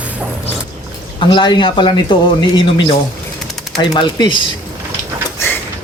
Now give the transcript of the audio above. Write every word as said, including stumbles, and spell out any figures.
Ang lahi nga pala nito ni Inomino ay Maltese.